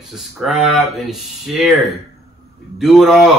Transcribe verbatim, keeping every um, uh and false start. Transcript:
Subscribe and share. Do it all.